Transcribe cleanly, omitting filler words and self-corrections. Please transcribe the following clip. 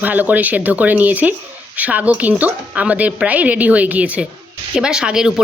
ভালো করে সেদ্ধ করে নিয়েছি। শাকও কিন্তু আমাদের প্রায় রেডি হয়ে গিয়েছে। এবার শাকের উপর।